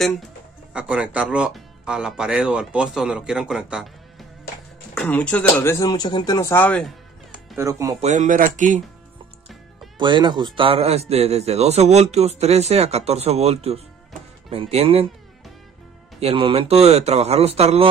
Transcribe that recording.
A conectarlo a la pared o al poste donde lo quieran conectar. Muchas de las veces mucha gente no sabe, pero como pueden ver aquí, pueden ajustar desde 12 voltios, 13 a 14 voltios, ¿me entienden? Y al momento de trabajar los